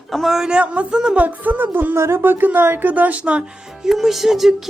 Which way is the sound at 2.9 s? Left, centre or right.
Right.